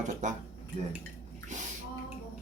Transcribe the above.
좋다. 네.